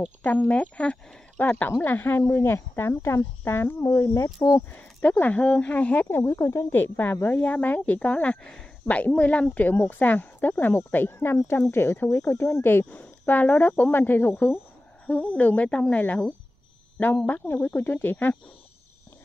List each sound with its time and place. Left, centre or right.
0.2 s speech: left
1.4 s speech: left
3.8 s speech: left
5.2 s speech: left
6.0 s speech: left
11.7 s speech: left
12.6 s speech: left
17.3 s speech: left